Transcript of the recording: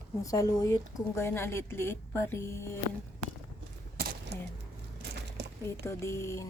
Yung saluyot kong gaya na liit-liit pa rin. Ayan. Dito din.